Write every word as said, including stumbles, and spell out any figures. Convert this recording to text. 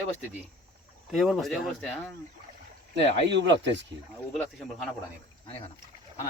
बसते ती. त्याच्यावर बसते. त्याच्यावर बसते हा. नाही, आई उभ लागतेच की. हा, उभं लागते शंभर. खाना पुढा आणि आणि खाना.